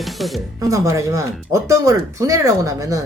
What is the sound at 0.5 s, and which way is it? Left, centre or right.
Speech, centre.